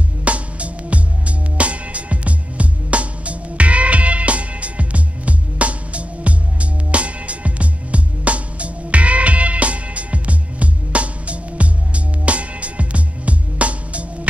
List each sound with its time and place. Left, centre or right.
0.2 s music: right